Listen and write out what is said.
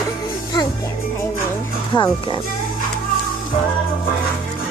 Pumpkin, I mean. Pumpkin.